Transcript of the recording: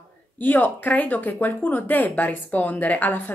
Io credo che qualcuno debba rispondere alla famiglia.